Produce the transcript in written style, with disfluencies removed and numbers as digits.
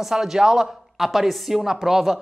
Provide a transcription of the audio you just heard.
Sala de aula apareciam na prova.